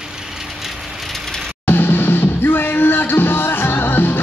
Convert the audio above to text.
You ain't nothing but a hound.